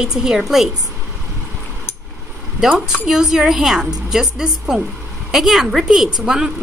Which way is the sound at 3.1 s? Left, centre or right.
Centre.